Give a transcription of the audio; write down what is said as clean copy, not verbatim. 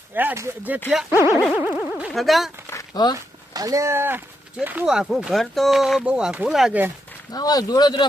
એ જેઠિયા હગા. હા. અલે, કેટલું આખું ઘર તો બહુ આખું લાગે. ના હોય, જોડે જ.